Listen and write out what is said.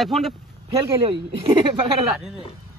IPhone के fail के लिए पकड़ ला।